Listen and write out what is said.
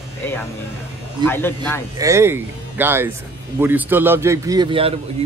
Hey, I mean, I look nice. Hey, guys, would you still love JP if he